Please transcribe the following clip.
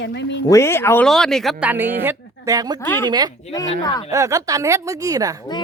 วิเอารอดนี่กัปตันนี่เฮ็ดแตกเมื่อกี้นี่ไหม แม่นบ่ เออกัปตันเฮ็ดเมื่อกี้น่ะ